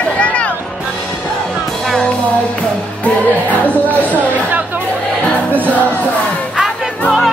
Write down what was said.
This is the last time. This is the last time. I can pour.